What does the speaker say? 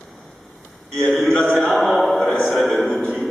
Vi ringraziamo per essere venuti.